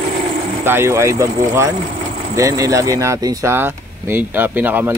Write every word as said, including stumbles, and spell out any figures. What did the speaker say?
Tayo ay baguhan. Then ilagay natin sa uh, pinakamaliit.